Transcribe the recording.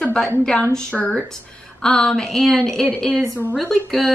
A button-down shirt, and it is really good.